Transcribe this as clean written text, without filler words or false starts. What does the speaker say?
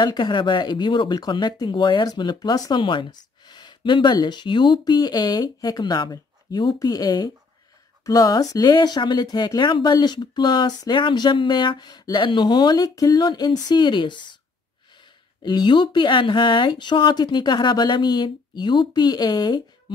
الكهربائي بيمرق بال connecting wires من ال plus لل minus. بنبلش UPA، هيك بنعمل UPA plus. ليش عملت هيك؟ ليه عم بلش ب plus؟ ليه عم جمع؟ لأنه هول كلهم in series. ال UPN هاي شو عطتني كهرباء لمين؟ UPA.